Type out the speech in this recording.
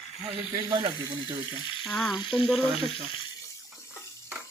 हा, टेस्ट भारी लागते पण याच्यापेक्षा. हा, तंदूर. सगळ्यापेक्षा.